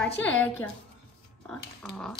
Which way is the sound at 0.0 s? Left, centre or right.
Centre.